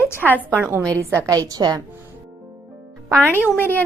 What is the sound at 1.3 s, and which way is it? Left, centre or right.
Speech, right.